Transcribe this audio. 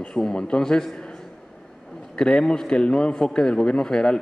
Consumo. Entonces, creemos que el nuevo enfoque del gobierno federal.